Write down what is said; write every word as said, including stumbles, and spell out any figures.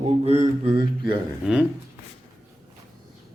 O böyük böyük yəni. Hı?